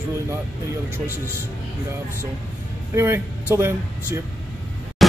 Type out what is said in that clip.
Really not any other choices we have. So anyway, till then, see you.